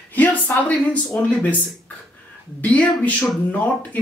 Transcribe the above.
Here salary means only basic. DA we should not